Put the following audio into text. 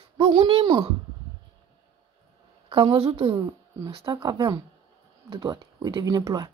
Bă, unde e, mă? Că am văzut în ăsta că aveam de toate. Uite, vine ploaia.